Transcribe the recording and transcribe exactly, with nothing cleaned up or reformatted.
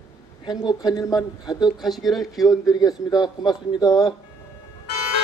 행복한 일만 가득하시기를 기원드리겠습니다. 고맙습니다.